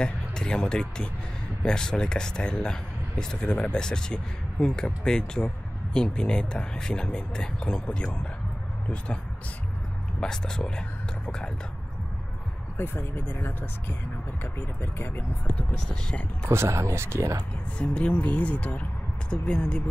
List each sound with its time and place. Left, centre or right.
0.0 s speech: centre
10.2 s speech: centre
12.7 s speech: left
16.4 s speech: right
17.7 s speech: left
19.3 s speech: centre